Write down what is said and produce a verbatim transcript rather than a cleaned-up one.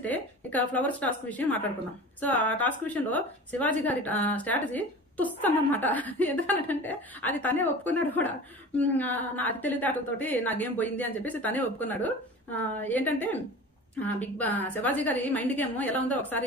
అయితే ఇక flowers task విషయం మాట్లాడుకుందాం. సో ఆ టాస్క్ విషయంలో శివాజీ గారి స్ట్రాటజీ తుస్తన్నమాట. ఎందుకంటే అది తనే ఒప్పుకున్నాడు కూడా, నా అతి తెలివితేటలతోటి నా గేమ్ పోయింది అని చెప్పేసి తనే ఒప్పుకున్నాడు. ఏంటంటే బిగ్ బా శివాజీ గారి మైండ్ గేమ్ ఎలా ఉందో ఒకసారి.